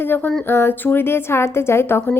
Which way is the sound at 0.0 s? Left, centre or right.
Left.